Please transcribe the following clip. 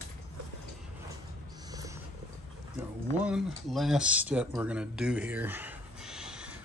Got one last step we're gonna do here.